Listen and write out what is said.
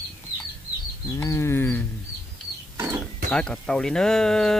Cái có tàu đi nữa.